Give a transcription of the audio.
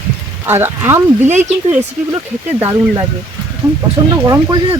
আর আম দিলেই কিন্তু রেসিপিগুলো খেতে দারুণ লাগে। এখন প্রচণ্ড গরম পড়েছে।